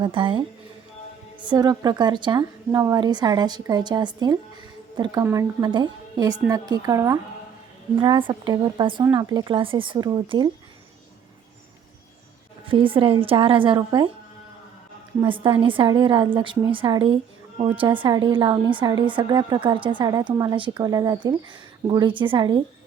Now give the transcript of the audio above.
आहे. सर्व प्रकारच्या नऊवारी साड्या शिकायच्या असतील तर कमेंटमध्ये येस नक्की कळवा. 15 सप्टेंबरपासून आपले क्लासेस सुरू होतील. फीस राहील 4000 रुपये. मस्तानी साडी, राजलक्ष्मी साडी, ओचा साडी, लावणी साडी, सगळ्या प्रकारच्या साड्या तुम्हाला शिकवल्या जातील. गुढीची साडी.